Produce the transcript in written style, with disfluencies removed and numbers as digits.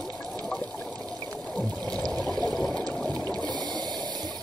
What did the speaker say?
(no speech)